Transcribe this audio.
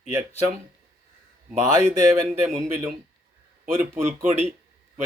യക്ഷം വായുദേവന്റെ മുമ്പിലും ഒരു പുൽക്കൊടി.